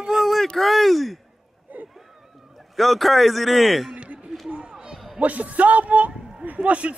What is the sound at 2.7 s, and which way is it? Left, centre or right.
Speech, centre.